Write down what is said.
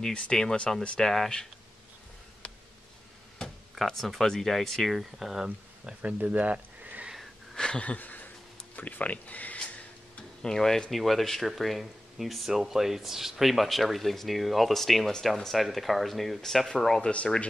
New stainless on this dash. Got some fuzzy dice here. My friend did that. Pretty funny. Anyways, new weatherstripping, new sill plates, just pretty much everything's new. All the stainless down the side of the car is new, except for all this original